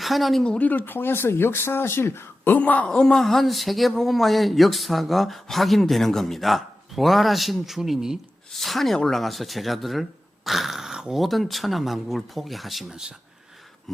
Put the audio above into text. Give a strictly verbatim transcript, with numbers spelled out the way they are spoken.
하나님 우리를 통해서 역사하실 어마어마한 세계복음화의 역사가 확인되는 겁니다. 부활하신 주님이 산에 올라가서 제자들을 다 모든 천하만국을 보게 하시면서.